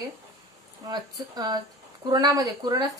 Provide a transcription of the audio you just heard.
कुरणामध्ये कुरणच.